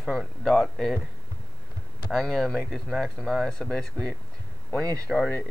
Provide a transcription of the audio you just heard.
From .it, I'm gonna make this maximize. So basically, when you start it,